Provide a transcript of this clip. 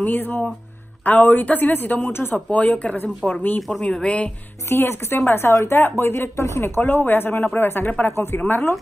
Mismo. Ahorita sí necesito mucho su apoyo, que recen por mí, por mi bebé. Sí, es que estoy embarazada. Ahorita voy directo al ginecólogo, voy a hacerme una prueba de sangre para confirmarlo.